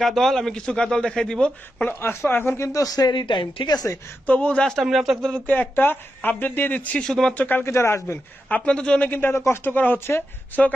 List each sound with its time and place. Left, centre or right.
0.0 s a man's voice: centre
1.9 s speech: left
2.5 s speech: left
2.8 s speech: left
4.3 s a man's voice: centre
4.8 s speech: centre
5.3 s speech: left
7.0 s a man's voice: centre
7.3 s speech: left
7.7 s speech: left
8.5 s a man's voice: centre
9.1 s speech: left